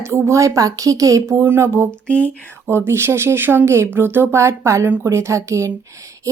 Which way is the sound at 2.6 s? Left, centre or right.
Right.